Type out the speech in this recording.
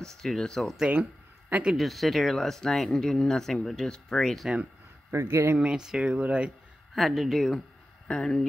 Through this whole thing. I could just sit here last night and do nothing but just praise him for getting me through what I had to do. And